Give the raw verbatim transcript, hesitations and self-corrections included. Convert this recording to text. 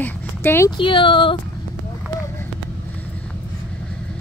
Thank you.